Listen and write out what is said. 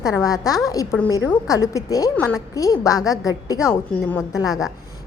తర్వాత ఇప్పుడు మీరు కలిపితే మనకి బాగా గట్టిగా అవుతుంది ముద్దలాగా.